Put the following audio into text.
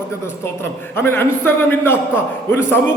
പറഞ്ഞത്. സ്തോത്രം. ആമേൻ. അനുസരണമില്ലാത്ത ഒരു സമൂഹ.